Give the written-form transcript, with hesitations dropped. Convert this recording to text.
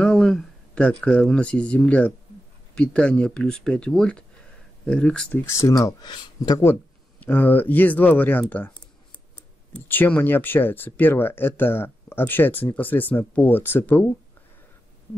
Так, у нас есть земля, питание плюс 5 вольт, RX, TX сигнал. Так вот, есть два варианта, чем они общаются. Первое, это общаются непосредственно по ЦПУ.